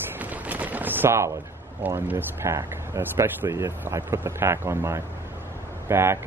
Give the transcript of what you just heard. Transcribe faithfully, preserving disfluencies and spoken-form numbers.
Solid on this pack, especially if I put the pack on my back.